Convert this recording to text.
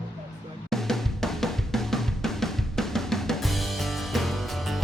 (no speech)